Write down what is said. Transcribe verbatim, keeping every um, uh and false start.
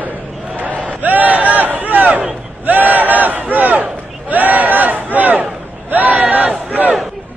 Let us through! Let us through! Let us through! Let us through!